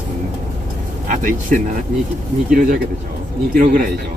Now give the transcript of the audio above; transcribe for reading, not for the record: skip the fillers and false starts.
あと1.7、2キロ弱でしょ。2キロぐらいでしょ。